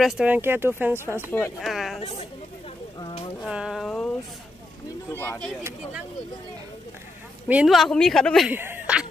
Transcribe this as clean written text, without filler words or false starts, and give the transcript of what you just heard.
Restaurant K2 Fans Fast Food. Mi nu a khu mi khat um e.